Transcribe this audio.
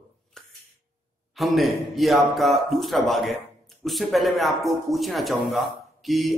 हमने ये आपका दूसरा भाग है। उससे पहले मैं आपको पूछना चाहूंगा कि